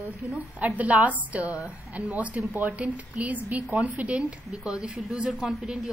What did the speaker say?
At the last and most important, please be confident, because if you lose your confidence,